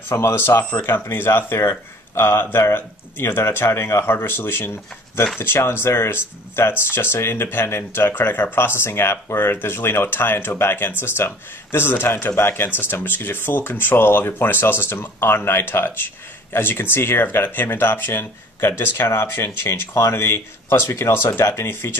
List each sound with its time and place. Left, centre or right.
0.1 s speech: left